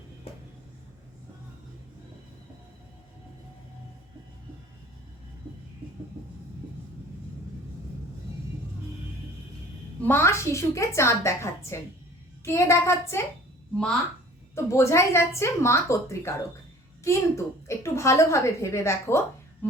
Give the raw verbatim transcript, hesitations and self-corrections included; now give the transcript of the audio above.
মা শিশুকে চাঁদ দেখাচ্ছেন। কে দেখাচ্ছেন? মা। তো বোঝাই যাচ্ছে মা কর্তৃকারক। কিন্তু একটু ভালোভাবে ভেবে দেখো।